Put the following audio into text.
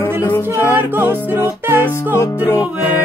De los charcos, grotesco trovero.